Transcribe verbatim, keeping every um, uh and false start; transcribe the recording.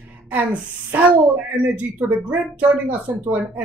and sell energy to the grid, turning us into an